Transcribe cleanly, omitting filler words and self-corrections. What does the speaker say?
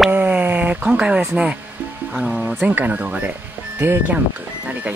今回はですね、前回の動画でデイキャンプ成田。